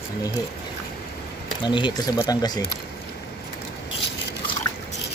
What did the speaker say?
Manihi. Manihi ito sa Batangas eh.